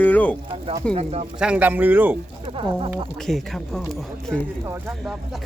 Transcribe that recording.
อโลก ช่างดำลือโลก อ๋อโอเคครับพ่อโอเค